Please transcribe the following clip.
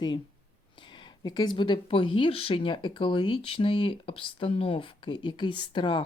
Якесь буде погіршення екологічної обстановки, якийсь страх.